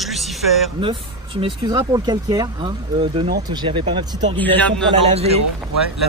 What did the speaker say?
Lucifer. 9, tu m'excuseras pour le calcaire hein, de Nantes, j'avais pas ma petite organisation pour la laver. Ouais, la